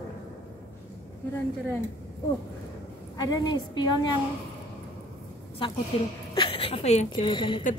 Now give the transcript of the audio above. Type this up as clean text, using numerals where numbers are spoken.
Keren keren. Oh, ada nih spion yang sakutil. Apa ya jawabannya?